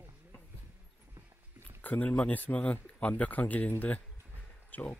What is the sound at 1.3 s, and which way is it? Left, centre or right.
Dog, right.